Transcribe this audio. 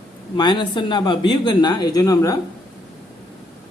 মাইনাসের না বা বিয়োগের না, এই জন্য আমরা।